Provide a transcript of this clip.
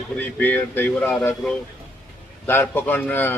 ભેર, દહીવરા, રગરો, દારપકન.